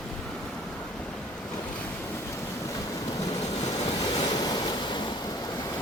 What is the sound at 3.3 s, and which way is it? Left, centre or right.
Waves, left.